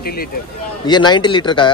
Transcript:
ये 90 लीटर का है।